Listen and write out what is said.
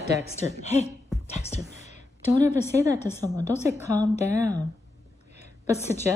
Dexter. Hey, Dexter, don't ever say that to someone. Don't say calm down. But suggest.